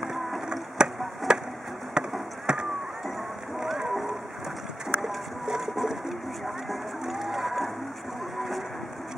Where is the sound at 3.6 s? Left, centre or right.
Centre.